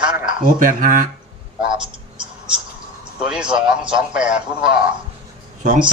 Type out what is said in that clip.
5 โอ้ 85 ครับ ตัวที่สอง 28 คุณพ่อ 2